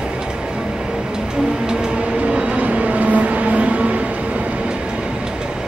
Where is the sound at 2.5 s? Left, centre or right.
Right.